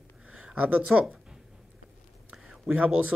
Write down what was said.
At the top, we have also